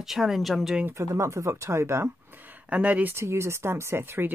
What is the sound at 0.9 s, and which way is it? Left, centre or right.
Speech, right.